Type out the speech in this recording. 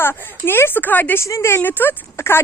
Nehirsu kardeşinin de elini tut.